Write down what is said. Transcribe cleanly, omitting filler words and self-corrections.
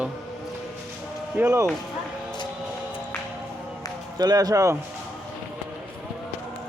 কি হলো? চলে আসো।